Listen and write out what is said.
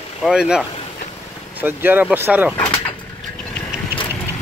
Oh, ini sejarah besar.